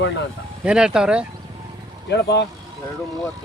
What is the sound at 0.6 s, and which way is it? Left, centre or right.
Speech, centre.